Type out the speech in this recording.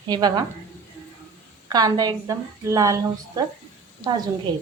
हे बघा, कांदा एकदम लाल होऊस्तर भाजून घ्यायचा.